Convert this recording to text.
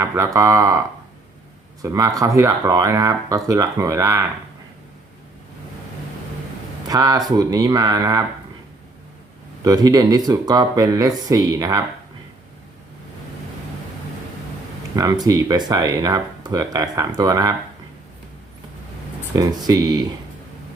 แล้วก็ ส่วนมากเข้าที่หลักร้อยนะครับ ก็คือหลักหน่วยล่าง ถ้าสูตรนี้มานะครับ ตัวที่เด่นที่สุดก็เป็นเลข4นะครับ นำ4ไปใส่นะครับ เผื่อแตก3ตัวนะครับ เป็น4